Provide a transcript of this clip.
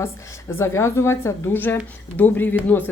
Зав'язуватися дуже добрі відносини.